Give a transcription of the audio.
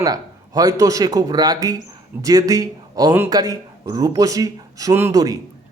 না, হয়তো সে খুব রাগী, জেদি, অহংকারী, রূপসী, সুন্দরী।